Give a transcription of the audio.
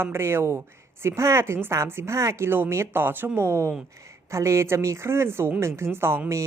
เร็ว 15-35 กิโลเมตรต่อชั่วโมง ทะเลจะมีคลื่นสูง 1-2 เม